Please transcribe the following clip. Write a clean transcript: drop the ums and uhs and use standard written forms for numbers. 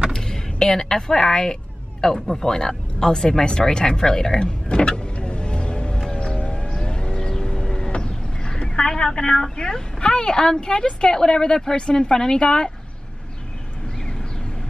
And FYI, oh, we're pulling up. I'll save my story time for later. Hi, how can I help you? Hi, can I just get whatever the person in front of me got?